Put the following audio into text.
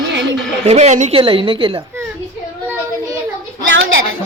हे बघ, यांनी केलं, हिने केलं. लावून द्या.